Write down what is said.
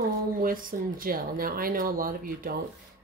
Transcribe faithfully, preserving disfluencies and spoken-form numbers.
Home with some gel. Now I know a lot of you don't.